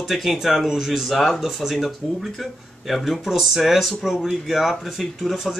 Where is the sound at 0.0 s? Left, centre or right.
Centre.